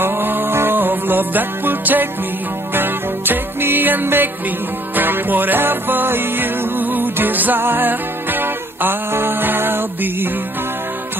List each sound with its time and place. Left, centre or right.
0.0 s music: right